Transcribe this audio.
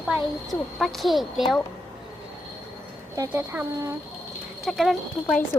ไบสูตรป้าเคอีกแล้ว แต่จะทำ ช็อกโกแลตดูไบสูตร